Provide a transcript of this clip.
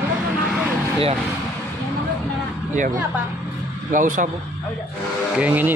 Iya. Iya, Bu. Nggak usah, Bu. Geng, ini.